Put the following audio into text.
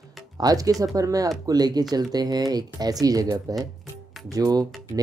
आज के सफ़र में आपको लेके चलते हैं एक ऐसी जगह पर जो।